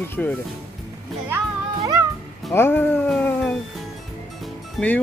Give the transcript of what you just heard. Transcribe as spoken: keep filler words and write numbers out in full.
Şöyle. Aa, meyve.